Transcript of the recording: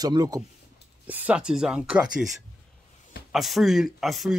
Some likkle satches and crotches. A free